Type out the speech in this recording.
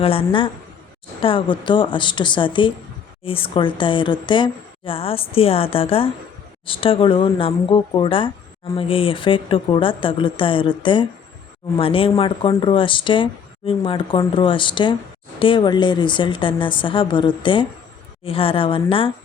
ಗಳನ್ನು ಎಷ್ಟಾಗುತ್ತೋ ಅಷ್ಟು ಸತಿ ಸಹಿಸ್ಕೊಳ್ತಾ ಇರುತ್ತೆ. ಜಾಸ್ತಿ ಆದಾಗ ಕಷ್ಟಗಳು ನಮಗೂ ಕೂಡ ನಮಗೆ ಎಫೆಕ್ಟು ಕೂಡ ತಗುಲುತ್ತಾ ಇರುತ್ತೆ. ಮನೆಗೆ ಮಾಡಿಕೊಂಡ್ರೂ ಅಷ್ಟೇ, ಮಾಡಿಕೊಂಡ್ರೂ ಅಷ್ಟೇ, ಅಷ್ಟೇ ಒಳ್ಳೆಯ ರಿಸಲ್ಟನ್ನು ಸಹ ಬರುತ್ತೆ ಪರಿಹಾರವನ್ನು.